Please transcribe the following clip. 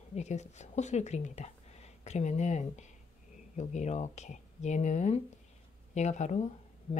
이렇게 호수를 그립니다. 그러면은 여기 이렇게 얘가 바로.